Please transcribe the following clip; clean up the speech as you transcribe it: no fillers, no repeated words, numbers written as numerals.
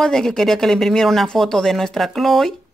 De que quería que le imprimiera una foto de nuestra Chloe.